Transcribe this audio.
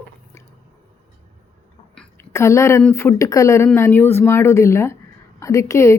Food ಕಲರನ್ನು ನಾನು use ಮಾಡೋದಿಲ್ಲ. ಅದಕ್ಕೆ.